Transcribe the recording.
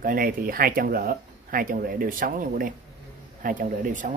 Cây này thì hai chân rễ đều sống nha quý anh em, hai chân rễ đều sống.